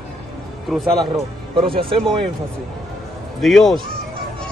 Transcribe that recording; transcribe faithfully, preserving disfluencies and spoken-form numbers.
Cruzar el arroz. Pero si hacemos énfasis, Dios.